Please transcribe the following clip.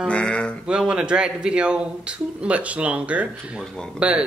Man. We don't want to drag the video too much longer. Too much longer. But